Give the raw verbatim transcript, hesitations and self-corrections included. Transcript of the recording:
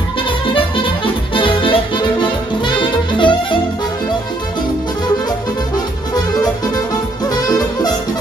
(no speech)